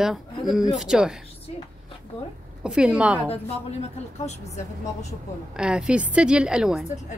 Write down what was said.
مفتوح. شتي وفيه ال marron. هذا ال marron اللي ما كنلقاوش بزاف، هذا ال marron chocolat. فيه 6 ديال الألوان. 6.